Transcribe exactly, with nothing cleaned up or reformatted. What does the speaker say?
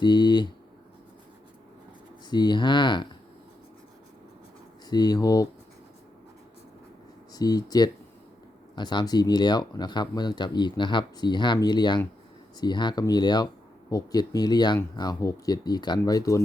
สี่ สี่ห้า สี่หก สี่เจ็ด อ่าสามสี่มีแล้วนะครับ ไม่ต้องจับอีกนะครับสี่ห้ามีหรือยังสี่ห้าก็มีแล้วหกเจ็ดมีหรือยังอ่าหกเจ็ดอีกกันไว้ตัว